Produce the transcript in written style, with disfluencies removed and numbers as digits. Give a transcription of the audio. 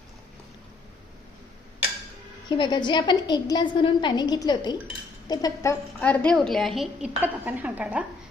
हे बघा, जे आपण एक ग्लास भरून पाणी घेतले होते ते फक्त अर्धे उरले आहे. इतपत आपण हा काढा.